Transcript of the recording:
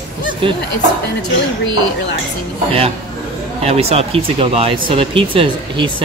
It's good. Yeah, it's really relaxing. Yeah. Yeah, we saw a pizza go by. So the pizza, he said.